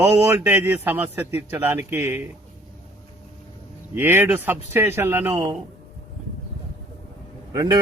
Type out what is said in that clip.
లో వోల్టేజీ సమస్య తీర్చడానికి 7 సబ్స్టేషన్లను.